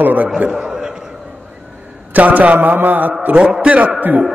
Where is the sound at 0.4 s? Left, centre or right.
Centre.